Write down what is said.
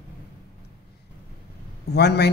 One minus.